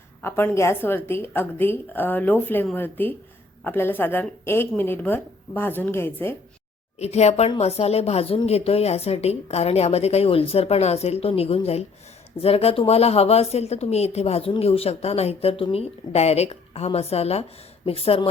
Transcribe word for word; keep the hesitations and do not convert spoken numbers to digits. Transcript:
आपण गॅसवरती अगदी लो फ्लेमवरती आपल्याला साधारण एक मिनिटभर भाजून घ्यायचे. इथे आपण मसाले भाजून घेतोय यासाठी, कारण यामध्ये काही ओलसरपणा असेल तो निघून जाईल. जर का तुम्हाला हवा असेल तर तुम्ही इथे भाजून घेऊ शकता, नाहीतर तुम्ही डायरेक्ट हा मसाला मिक्सर.